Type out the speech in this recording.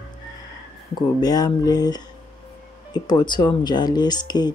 Ngubo yami le, i-bottom njalo yesiketi.